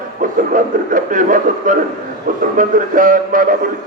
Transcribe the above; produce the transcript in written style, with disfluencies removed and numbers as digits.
মুসলমানদেরকে আপনি হেফাজত করেন, মুসলমানদের জান মাল আবরু।